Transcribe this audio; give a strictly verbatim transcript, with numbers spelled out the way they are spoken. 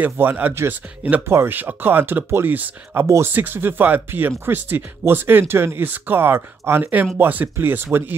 One address in the parish. According to the police, about six fifty-five p m Christie was entering his car on Embassy Place when he